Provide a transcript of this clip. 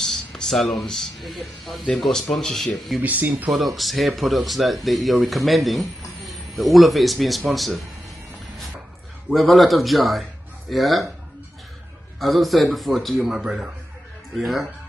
Salons, they've got sponsorship. You'll be seeing products, hair products that you're recommending, but all of it is being sponsored. We have a lot of joy, yeah? As I said before to you, my brother, yeah?